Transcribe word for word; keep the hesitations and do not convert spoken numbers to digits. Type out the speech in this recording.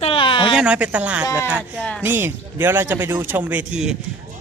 ตลาด อ๋อย่าน้อยไปตลาดเหรอคะ จ้า นี่เดี๋ยวเราจะไปดูชมเวที